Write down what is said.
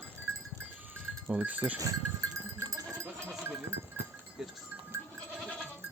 Balıkesir. Bak nasıl geliyor. Geç kızım.